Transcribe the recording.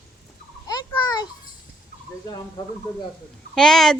21। হ্যাঁ।